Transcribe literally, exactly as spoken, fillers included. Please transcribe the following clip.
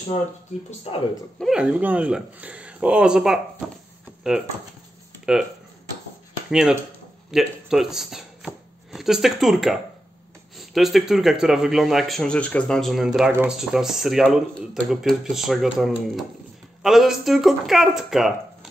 No, tutaj postawię to. Dobra, nie wygląda źle. O, zobacz. E, e. Nie no, nie, to jest... To jest tekturka. To jest tekturka, która wygląda jak książeczka z Dungeons and Dragons, czy tam z serialu tego pierwszego tam. Ale to jest tylko kartka.